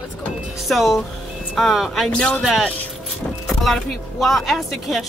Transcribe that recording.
It's cold. So I know that a lot of people, well, I asked the